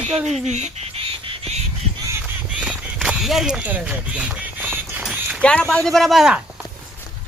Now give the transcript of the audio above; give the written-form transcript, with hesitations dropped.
યાર યાર કરે છે બીજાને તો. ક્યારે પાવતી બરાબર પાછા.